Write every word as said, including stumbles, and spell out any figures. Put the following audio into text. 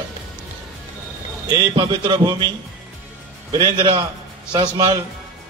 ଏହି ପବିତ୍ର ଭୂମି ବୀରେନ୍ଦ୍ର ଶାସମାଲ।